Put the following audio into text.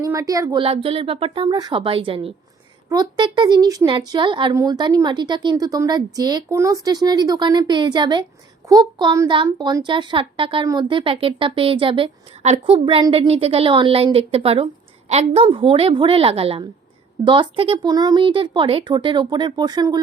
মাটি আর গোলাপ জলের ব্যাপারটা আমরা সবাই জানি। প্রত্যেকটা জিনিস ন্যাচারাল। আর মুলতানি মাটিটা কিন্তু তোমরা যে কোনো স্টেশনারি দোকানে পেয়ে যাবে, খুব কম দাম, 50-60 টাকার মধ্যে প্যাকেটটা পেয়ে যাবে। আর খুব ব্র্যান্ডেড নিতে গেলে অনলাইন দেখতে পারো। একদম ভরে ভরে লাগালাম। 10 থেকে 15 মিনিটের পরে ঠোঁটের ওপরের পোর্শনগুলো।